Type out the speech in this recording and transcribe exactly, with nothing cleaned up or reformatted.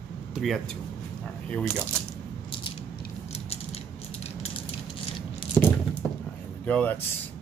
Three at two. All right, here we go. All right, here we go. That's